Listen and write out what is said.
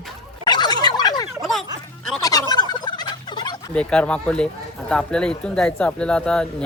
बेकार माकोले. आता आपल्याला इथून जायचं, आपल्याला आता.